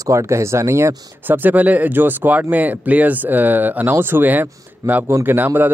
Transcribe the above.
Squad का हिस्सा नहीं है। सबसे पहले जो स्क्वाड में प्लेयर्स अनाउंस हुए हैं, मैं आपको उनके नाम बता।